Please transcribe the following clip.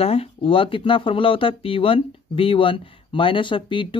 है वह कितना फार्मूला होता है P1 V1 minus P2।